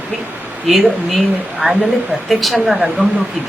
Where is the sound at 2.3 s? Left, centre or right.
Centre.